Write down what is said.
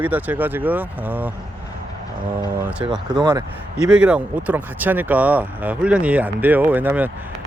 여기다 제가 지금 제가 그동안에 200이랑 오토랑 같이 하니까 훈련이 안 돼요. 왜냐면